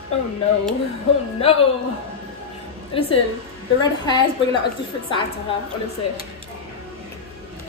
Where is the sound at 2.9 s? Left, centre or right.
Centre.